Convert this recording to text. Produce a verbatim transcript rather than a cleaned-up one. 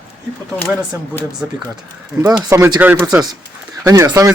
І потім винесемо, будемо запікати. Да, саме цікавий процес. А ні, саме.